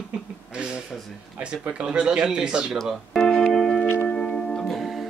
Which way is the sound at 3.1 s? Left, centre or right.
Centre.